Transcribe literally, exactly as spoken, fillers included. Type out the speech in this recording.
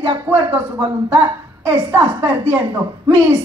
De acuerdo a su voluntad, estás perdiendo. Mis